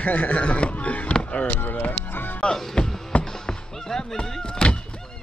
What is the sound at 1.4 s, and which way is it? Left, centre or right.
Chop, left.